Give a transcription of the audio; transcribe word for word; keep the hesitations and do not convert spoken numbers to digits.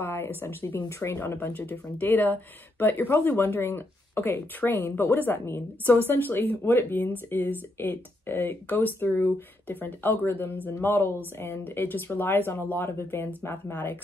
By essentially being trained on a bunch of different data. But you're probably wondering, okay, train, but what does that mean? So essentially what it means is it, it goes through different algorithms and models, and it just relies on a lot of advanced mathematics.